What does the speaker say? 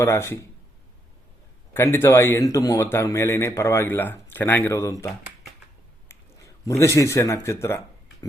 ರಾಶಿ ಖಂಡಿತವಾಗಿ 8:36 ಮೇಲೇನೆ ಪರವಾಗಿಲ್ಲ, ಚೆನ್ನಾಗಿರೋದು ಅಂತ. ಮೃಗಶೀರ್ಷ ನಕ್ಷತ್ರ.